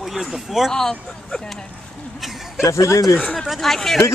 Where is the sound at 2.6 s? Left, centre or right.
Left.